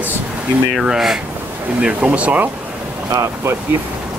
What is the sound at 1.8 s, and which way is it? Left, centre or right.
Speech, right.